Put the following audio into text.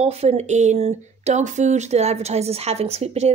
Often in dog food, they'll advertise as having sweet potato.